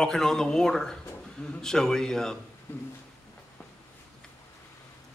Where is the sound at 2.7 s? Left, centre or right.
Left.